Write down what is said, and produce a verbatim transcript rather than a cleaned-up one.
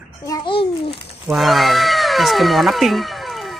Yang ini. Wow, es krim warna pink.